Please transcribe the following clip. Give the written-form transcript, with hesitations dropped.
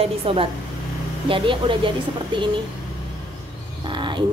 Jadi sobat. Jadi udah jadi seperti ini. Nah, ini.